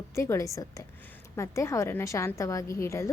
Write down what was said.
ತೃಪ್ತಿಗೊಳಿಸುತ್ತೆ ಮತ್ತು ಅವರನ್ನು ಶಾಂತವಾಗಿ ಇಡಲು.